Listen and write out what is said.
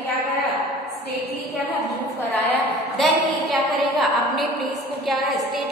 क्या करा, स्टेटली क्या है मूव कराया। Then ये क्या करेगा, अपने प्लेस को क्या है स्टेट।